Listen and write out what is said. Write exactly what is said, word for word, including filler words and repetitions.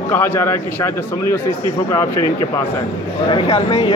कहा जा रहा है कि शायद असम्बलियों से इस्तीफ़ों का ऑप्शन इनके पास है। मेरे ख्याल में ये।